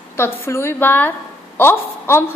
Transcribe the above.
Tot vloeibaar of.